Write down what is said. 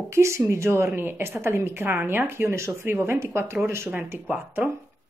Pochissimi giorni è stata l'emicrania, che io ne soffrivo 24 ore su 24.